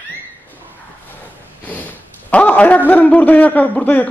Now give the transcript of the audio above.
Aa, ayaklarım burada yakar, burada yakar.